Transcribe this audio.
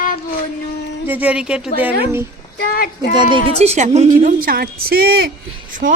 বনু। যে জেরিকে একটু দে, আমি নি। যা দেখেছিস এখন কিরম চাটছে। সব।